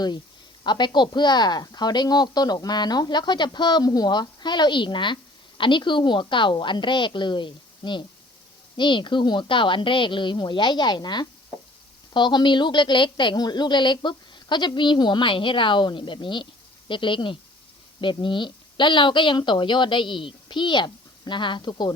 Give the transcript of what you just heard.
เอาไปกบเพื่อเขาได้งอกต้นออกมาเนาะแล้วเขาจะเพิ่มหัวให้เราอีกนะ อันนี้คือหัวเก่าอันแรกเลย นี่ นี่คือหัวเก่าอันแรกเลย หัวใหญ่ๆนะ พอเขามีลูกเล็ก ๆ แต่ลูกเล็กๆปุ๊บเขาจะมีหัวใหม่ให้เรานี่แบบนี้ เล็กๆนี่ แบบนี้ แล้วเราก็ยังต่อยอดได้อีกเพียบนะคะ ทุกคน